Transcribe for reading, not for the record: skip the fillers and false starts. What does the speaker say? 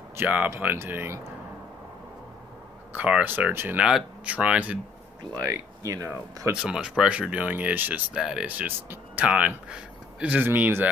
Job hunting, car searching, not trying to, like, you know, put so much pressure doing it. It's just that it's just time. It just means that.